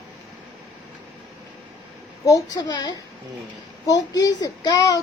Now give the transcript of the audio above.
กุ๊กใช่ไหม อืม กุ๊ก29